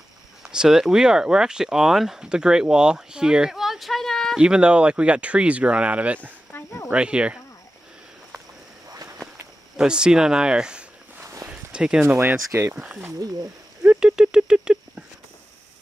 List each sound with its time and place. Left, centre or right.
0.4 s speech: centre
4.4 s speech: centre
6.5 s a sound: left
6.9 s speech: centre
8.9 s walk: right
9.8 s speech: centre
11.5 s a sound: centre
12.0 s speech: right
12.7 s speech: centre
13.8 s a sound: centre